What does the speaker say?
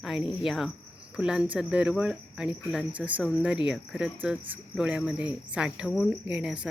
आणि या फुलांचं दरवळ आणि फुलांचं सौंदर्य खरंचच डोळ्यामध्ये साठवून घेण्यासारखं.